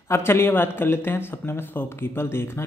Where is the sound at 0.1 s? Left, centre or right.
Left.